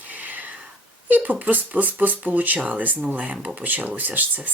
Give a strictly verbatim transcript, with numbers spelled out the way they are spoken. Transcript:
І посполучали з нулем, бо почалося ж це.